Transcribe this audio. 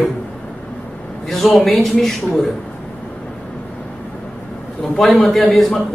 Visualmente mistura. Você não pode manter a mesma cor.